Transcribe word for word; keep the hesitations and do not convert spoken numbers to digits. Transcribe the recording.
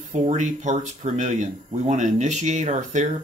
forty parts per million. We want to initiate our therapy.